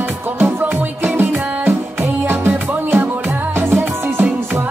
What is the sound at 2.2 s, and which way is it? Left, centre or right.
Music, right.